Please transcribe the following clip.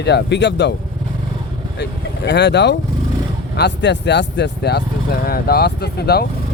এটা pick up দাও, হ্যাঁ দাও, আস্তে আস্তে আস্তে আস্তে আস্তে আস্তে, হ্যাঁ দাও, আস্তে আস্তে দাও।